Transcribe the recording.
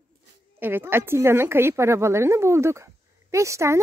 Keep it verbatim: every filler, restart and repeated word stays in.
Evet, Atilla'nın kayıp arabalarını bulduk. Beş tane.